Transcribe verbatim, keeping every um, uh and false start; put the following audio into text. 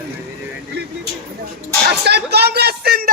National Congress.